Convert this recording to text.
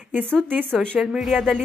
ಈ ಸುದ್ದಿ ಸೋಷಿಯಲ್ ಮೀಡಿಯಾದಲ್ಲಿ.